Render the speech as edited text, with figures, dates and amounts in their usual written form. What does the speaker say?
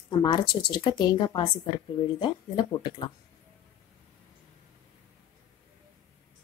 நம்ம அரைச்சி வச்சுருக்க தேங்காய் பாசிப்பருப்பு விழுதை இதில் போட்டுக்கலாம்.